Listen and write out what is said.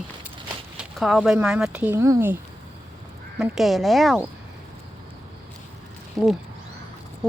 เขาเอาใบไม้มาทิ้งนี่ มันแก่แล้ว อู้